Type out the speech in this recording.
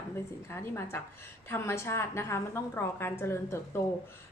มันเป็นสินค้าที่มาจากธรรมชาตินะคะ มันต้องรอการเจริญเติบโต